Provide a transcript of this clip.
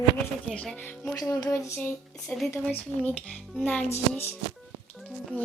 Mega się cieszę. Muszę zmontować dzisiaj, zedytować filmik na dziś.